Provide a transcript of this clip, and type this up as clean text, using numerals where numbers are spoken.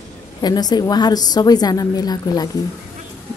हेर्नुहोस् है, उहाँहरू सबैजना मेलाको लागि।